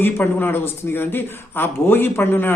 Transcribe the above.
పండుగ నాడు వస్తుంది కదండి. ఆ భోగి పండుగ.